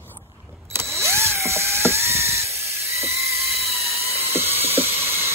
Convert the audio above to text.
(no speech)